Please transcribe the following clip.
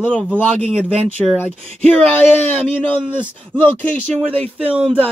Little vlogging adventure. Like, here I am, you know, in this location where they filmed